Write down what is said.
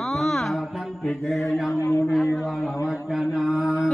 สันติเกยังมุนีวรวัจนา